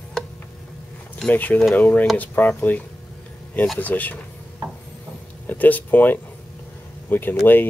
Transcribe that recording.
to make sure that O-ring is properly in position. At this point, we can lay